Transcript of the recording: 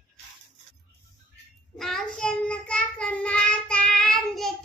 मावशींना काकांना आता आणले.